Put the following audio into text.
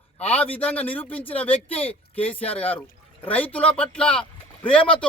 ఆ విధంగా నిరూపించిన వ్యక్తి కేసీఆర్ గారు. రైతుల పట్ల ప్రేమతో.